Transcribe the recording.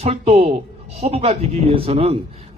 철도 허브가 되기 위해서는.